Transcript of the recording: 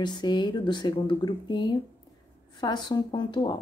Terceiro do segundo grupinho, faço um ponto alto.